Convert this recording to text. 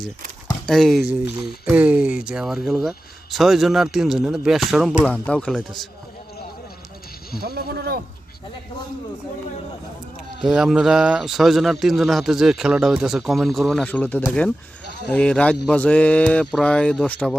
এই যে এই যে এই যে আবার গেল গা। 6 জন আর 3 জন, বেশ সরম পোলাহান, তাও খেলাইতেছে। তো আপনারা 6 জন আর 3 জনের হাতে যে খেলাটা হইতেছে কমেন্ট করবেন। আসলে তো দেখেন এই রাত বাজে প্রায় 10টা।